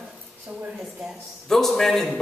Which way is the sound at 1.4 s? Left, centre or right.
Centre.